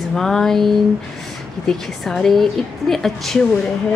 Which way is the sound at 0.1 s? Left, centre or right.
Centre.